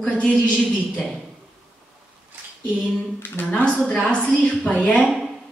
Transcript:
V kateri živite. In na nas odraslih pa je,